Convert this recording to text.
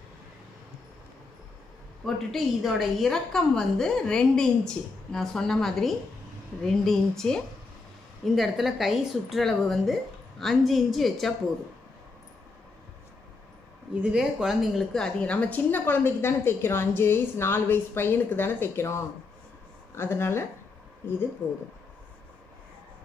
போட்டுட்டு இதோட இறக்கம் வந்து 2 இன்ச்சு, நான் சொன்ன மாதிரி 2 இன்ச்சு. இந்த இடத்துல கை சுற்றளவு வந்து 5 இன்ச்சு வச்சா போதும். இதுவே குழந்தைங்களுக்கு அதிகம். நம்ம சின்ன குழந்தைக்கு தானே தைக்கிறோம், 5 வயசு 4 வயசு பையனுக்கு தானே தைக்கிறோம், அதனால் இது போதும்.